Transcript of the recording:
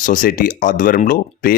Society ఆధ్వర్యంలో.